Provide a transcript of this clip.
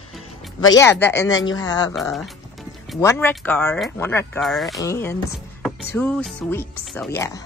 But yeah, that, and then you have one Wreck-Gar, and two sweeps. So yeah.